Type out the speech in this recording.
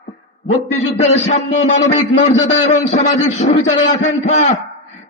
মুক্তিযুদ্ধের সাম্য, মানবিক মর্যাদা এবং সামাজিক সুবিচারের আকাঙ্ক্ষা।